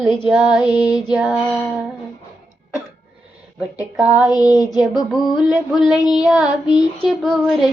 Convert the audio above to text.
जाए जा। भटकाए जब भूल भुलैया बीच भंवर।